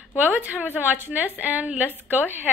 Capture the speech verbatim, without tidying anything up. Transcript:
Well, what time was I watching this? And let's go ahead.